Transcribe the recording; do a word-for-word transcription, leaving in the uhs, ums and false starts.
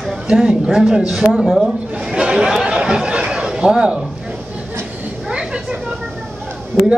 Dang, Grandpa is front row. Wow. Grandpa took over front row. We got.